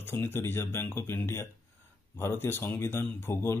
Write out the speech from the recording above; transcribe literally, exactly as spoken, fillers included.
অর্থনীতি, reserve bank of India, ভারতীয় সংবিধান, ভূগোল।